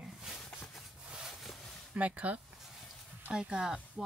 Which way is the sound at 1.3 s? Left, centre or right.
Centre.